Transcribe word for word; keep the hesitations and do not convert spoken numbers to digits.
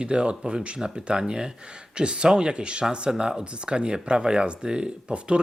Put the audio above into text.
Wideo odpowiem Ci na pytanie, czy są jakieś szanse na odzyskanie prawa jazdy powtórnym.